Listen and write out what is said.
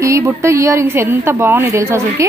ఈ బుట్ట ear rings ఎంత బాగున్నాయి తెలుసా అసలుకి.